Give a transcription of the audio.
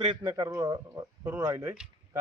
प्रयत्न करू राहिलोय.